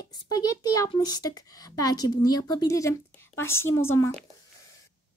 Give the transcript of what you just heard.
Spagetti yapmıştık. Belki bunu yapabilirim. Başlayayım o zaman.